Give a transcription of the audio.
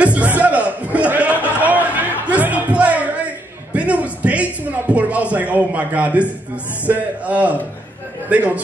This is setup. Right on the bar, dude. This is the play, right? Then it was Gates when I put him. I was like, oh my God, this is the setup. They gonna.